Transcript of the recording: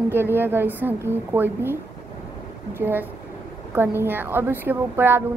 के लिए अगर इस तरह की कोई भी जो है करनी है। अब उसके ऊपर आप लोगों।